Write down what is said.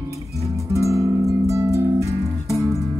(no speech)